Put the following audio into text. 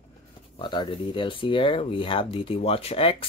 What are the details here? We have DT Watch X.